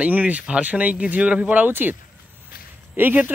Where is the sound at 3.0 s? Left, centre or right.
Right.